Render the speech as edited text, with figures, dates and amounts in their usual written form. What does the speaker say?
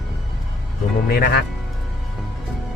ดูมุมนี้นะฮะ